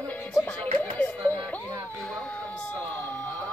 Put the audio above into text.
Happy, happy welcome song, huh?